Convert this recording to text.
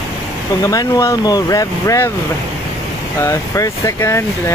Kung manual mo, rev rev. First, second,